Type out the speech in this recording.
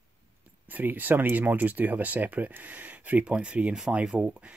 Some of these modules do have a separate 3.3 and 5 volt.